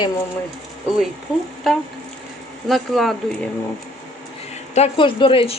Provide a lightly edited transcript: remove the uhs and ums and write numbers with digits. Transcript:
Ми липу так накладуємо. Також, до речі,